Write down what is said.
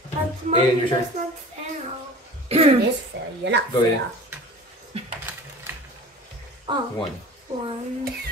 Aiden, your turn. That's not fair. It is fair. You're not fair. Go, Aiden. Oh. 1. 1.